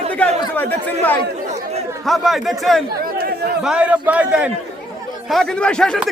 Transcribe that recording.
দিকে আইবছে ভাই, দেখছেন ভাই? হ্যাঁ ভাই, দেখছেন ভাই রে ভাই, দেন। হ্যাঁ, কিন্তু ভাই শেষের দিকে।